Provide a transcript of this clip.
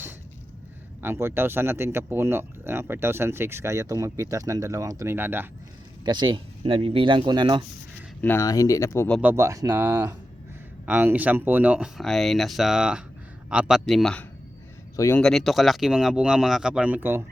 Ang 4,000 natin kapuno, 4,006, kaya itong magpitas ng 2 tonelada. Kasi nabibilang ko na, no, na hindi na po bababa na ang isang puno ay nasa 4-5. So yung ganito kalaki mga bunga, mga kaparmer ko.